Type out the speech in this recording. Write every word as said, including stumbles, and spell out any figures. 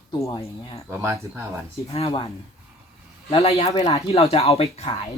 ตัวอย่างเงี้ยฮะ ประมาณ สิบห้า วัน สิบห้าวัน แล้วระยะเวลาที่เราจะเอาไปขาย